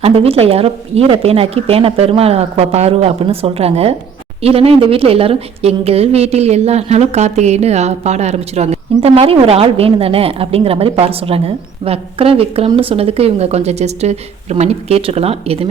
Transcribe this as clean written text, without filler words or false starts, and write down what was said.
அந்த வீட்டில் யாரோ ஈர பேனாக்கி பேனை பெருமாள் பாரு அப்படின்னு சொல்கிறாங்க. இல்லைன்னா இந்த வீட்டில் எல்லாரும் எங்கள் வீட்டில் எல்லா நாளும் கார்த்திகைன்னு பாட ஆரம்பிச்சிருவாங்க. இந்த மாதிரி ஒரு ஆள் வேணும் தானே அப்படிங்கிற மாதிரி பாரு சொல்கிறாங்க. வக்ர விக்ரம்னு சொன்னதுக்கு இவங்க கொஞ்சம் ஜஸ்ட்டு ஒரு மன்னிப்பு கேட்டிருக்கலாம். எதுவுமே.